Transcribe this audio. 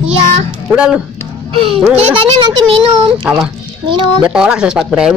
Iya. Udah lu. Ceritanya nanti minum. Apa? Minum. Dia tolak 140.000.